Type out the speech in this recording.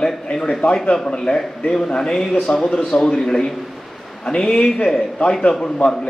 என்னுடைய தாய் தகப்பனில் தேவன் அநேக சகோதர சகோதரிகளையும் அநேக தாய் தகப்பன்மார்களை.